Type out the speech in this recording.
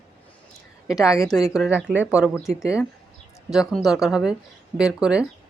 এটা আগে তৈরি করে রাখলে পরবর্তীতে যখন দরকার হবে বের করে।